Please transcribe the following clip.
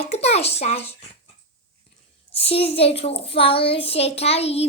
Arkadaşlar, siz de çok fazla şeker.